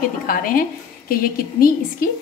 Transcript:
दिखा रहे हैं कि ये कितनी इसकी।